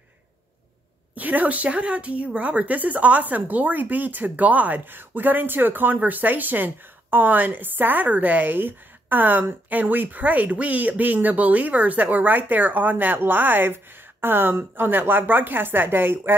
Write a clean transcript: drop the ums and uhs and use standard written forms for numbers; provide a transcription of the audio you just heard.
You know, shout out to you, Robert. This is awesome. Glory be to God. We got into a conversation on Saturday, and we prayed. We being the believers that were right there on that live broadcast that day.